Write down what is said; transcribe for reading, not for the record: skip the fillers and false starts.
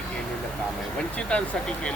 केलेलं काम आहे, वंचितांसाठी केलेलं.